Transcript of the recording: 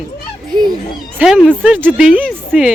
Sen mısırcı değilsin.